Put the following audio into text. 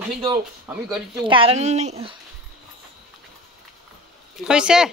আমি গাড়িতে। কারণ হয়েছে।